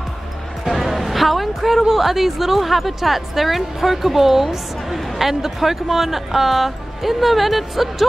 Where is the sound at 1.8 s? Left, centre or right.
Centre.